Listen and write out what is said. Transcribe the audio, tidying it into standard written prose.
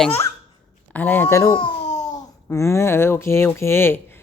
อะไรอ่ะจ๊ะลูก เออโอเคโอเค